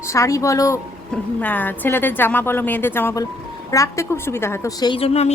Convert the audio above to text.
শাড়ি বলো, ছেলেদের জামা বলো, মেয়েদের জামা বলো, রাখতে খুব সুবিধা হয়। তো সেই জন্য আমি।